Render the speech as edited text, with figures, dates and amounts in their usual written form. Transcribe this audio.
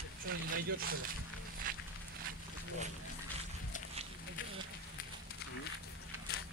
Что, не найдет, что ли?